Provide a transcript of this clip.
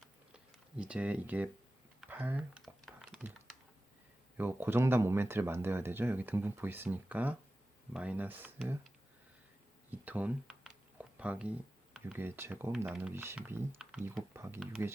이제 이게 8 곱하기 1. 요 고정단 모멘트를 만들어야 되죠. 여기 등분포 있으니까 마이너스 2톤 곱하기 6의 제곱 나누기 12, 2 곱하기 6의